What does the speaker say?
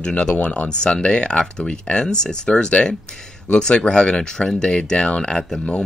Do another one on Sunday after the week ends. It's Thursday. Looks like we're having a trend day down at the moment.